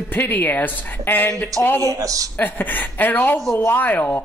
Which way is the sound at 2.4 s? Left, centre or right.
Left.